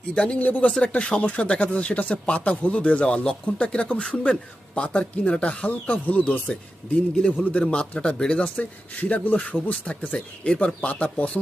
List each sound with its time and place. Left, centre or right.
0.1 s speech: left
7.6 s speech: centre
8.5 s speech: left